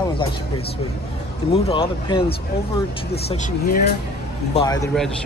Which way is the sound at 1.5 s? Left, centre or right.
Centre.